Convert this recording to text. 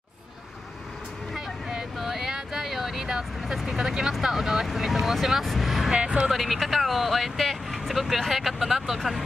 はい、エアジャイオリーダーを務めさせていただきました小川ひとみと申します。総取り3日間を終えてすごく早かったなと感じて。